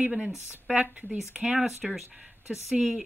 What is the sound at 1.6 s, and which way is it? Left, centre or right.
Speech, centre.